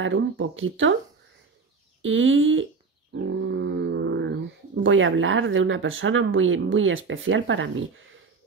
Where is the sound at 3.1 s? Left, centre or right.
Right.